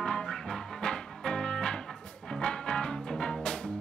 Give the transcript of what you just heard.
(no speech)